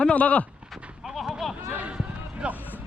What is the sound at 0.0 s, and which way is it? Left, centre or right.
Speech, left.